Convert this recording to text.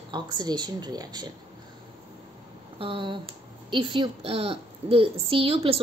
Oxidation reaction. If you the Cu plus